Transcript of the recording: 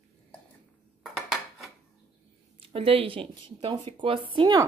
Olha aí, gente. Então, ficou assim, ó.